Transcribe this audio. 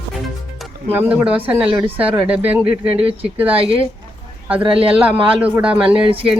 ನಮ್ಮದು ಕೂಡ ಹೊಸನಲ್ಲಿ ನೋಡಿ ಸರ್, ಡಬ್ಬಿ ಅಂಗಡಿ ಇಟ್ಕೊಂಡಿವಿ ಚಿಕ್ಕದಾಗಿ. ಅದರಲ್ಲಿ ಎಲ್ಲ ಮಾಲು ಕೂಡ ಮೊನ್ನೆ ಇಳಿಸ್ಕೊಂಡು.